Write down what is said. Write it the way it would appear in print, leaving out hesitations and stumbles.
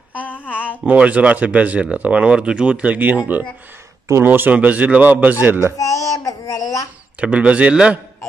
موعد زراعة البازيلا. طبعا ورد وجود تلاقيهم طول موسم البازيلا. بابا بازيلا. تحب البازيلا؟